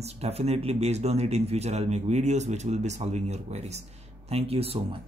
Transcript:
Definitely based on it in future I'll make videos which will be solving your queries. Thank you so much.